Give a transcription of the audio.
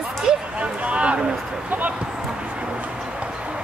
Dobre miasto.